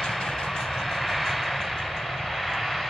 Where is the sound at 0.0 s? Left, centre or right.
Centre.